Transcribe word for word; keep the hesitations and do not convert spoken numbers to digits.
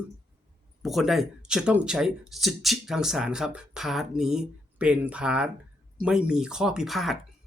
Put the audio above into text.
บุคคลใดจะต้องใช้สิทธิทางศาลครับ part นี้เป็น part ไม่มีข้อพิพาท